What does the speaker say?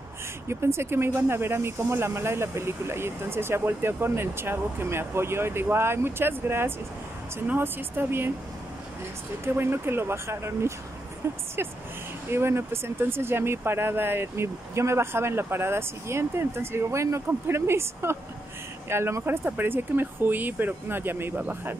Yo pensé que me iban a ver a mí como la mala de la película y entonces ya volteó con el chavo que me apoyó y le digo, ay, muchas gracias. Dice, no, sí está bien. Qué bueno que lo bajaron. Y yo, gracias. Y bueno, pues entonces ya mi parada, yo me bajaba en la parada siguiente, entonces digo, bueno, con permiso. A lo mejor hasta parecía que me juí, pero no, ya me iba a bajar.